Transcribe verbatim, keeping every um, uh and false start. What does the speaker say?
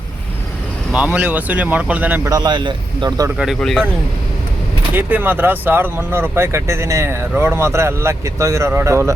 ಮಾಮೂಲಿ ವಸೂಲಿ ಮಾಡ್ಕೊಳ್ದೇನೆ ಬಿಡಲ್ಲ ಇಲ್ಲಿ ದೊಡ್ಡ ದೊಡ್ಡ ಗಾಡಿಗಳಿಗೆ. ಟಿ ಪಿ ಮಾತ್ರ ಸಾವಿರದ ಮುನ್ನೂರು ರೂಪಾಯಿ ಕಟ್ಟಿದ್ದೀನಿ. ರೋಡ್ ಮಾತ್ರ ಎಲ್ಲ ಕಿತ್ತೋಗಿರೋ ರೋಡ್.